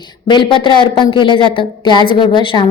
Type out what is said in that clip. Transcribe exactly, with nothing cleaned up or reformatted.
बेलपत्र अर्पण केलं जातं. त्याचबरोबर श्रावण.